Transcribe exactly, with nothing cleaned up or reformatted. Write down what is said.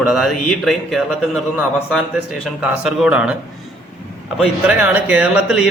അതായത് ഈ ട്രെയിൻ കേരളത്തിൽ നിർത്തുന്ന അവസാനത്തെ സ്റ്റേഷൻ കാസർഗോഡാണ്. അപ്പോൾ ഇത്രയാണ് കേരളത്തിൽ ഈ.